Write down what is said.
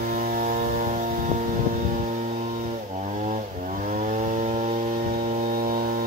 (no speech)